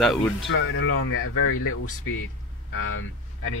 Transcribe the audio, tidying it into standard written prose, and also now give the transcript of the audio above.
That would floating along at a very little speed, and